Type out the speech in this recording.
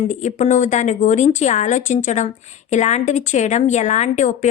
ఇప్పుడు నువ్వు దాని గురించి ఆలోచించడం, ఇలాంటివి చేయడం ఎలాంటి ఉపయోగం?